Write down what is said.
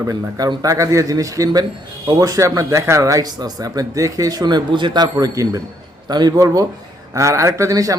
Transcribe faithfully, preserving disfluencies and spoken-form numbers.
না, কারণ টাকা দিয়ে জিনিস কিনবেন, অবশ্যই আপনার দেখার রাইটস আছে, আপনি দেখে শুনে বুঝে তারপরে কিনবেন। তো আমি বলবো, আর আরেকটা জিনিস।